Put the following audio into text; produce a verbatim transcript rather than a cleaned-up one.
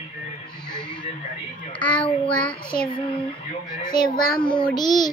Agua se, se va a morir.